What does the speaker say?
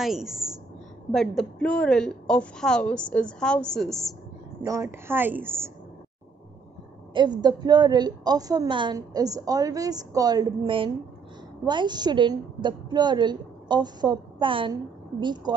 Mice, but the plural of house is houses, not hice. If the plural of a man is always called men, why shouldn't the plural of a pan be called?